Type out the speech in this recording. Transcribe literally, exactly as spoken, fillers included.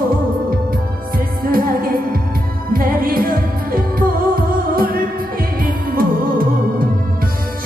쓸쓸하게 내리는 빗물 빗물.